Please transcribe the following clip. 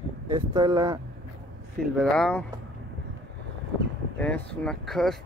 Esta es la Silverado. Es una